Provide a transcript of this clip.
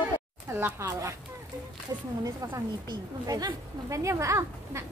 Alah alah. Wis ngene rasah ngipi. Ngempen ah, ngempen ya, Mbak. Ah. Nak.